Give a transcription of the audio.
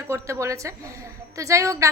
করতে বলেছে। তো যাই হোক।